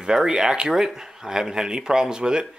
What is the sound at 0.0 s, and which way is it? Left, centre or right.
Speech, centre.